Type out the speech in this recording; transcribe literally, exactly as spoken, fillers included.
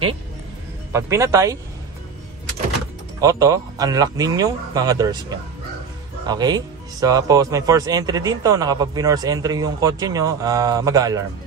Okay? Pag pinatay, auto, unlock din yung mga doors nyo. Okay? So, tapos may force entry din to na kapag pinorce entry yung kotse nyo, uh, mag-alarm.